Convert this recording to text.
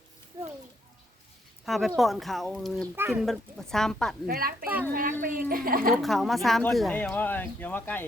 พาไปป้อนเขาวกินสามปั่น ไปล้างปีกไปล้างปีก ยกเขามาสามเถื่อ อย่าว่าใกล้